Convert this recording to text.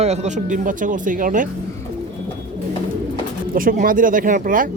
গেছে দর্শক, ডিম বাচ্চা করছে এই কারণে। দর্শক মাদিরা দেখেন আপনারা।